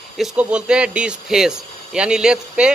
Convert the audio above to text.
इसको बोलते हैं डिस फेस, यानी लेथ पे।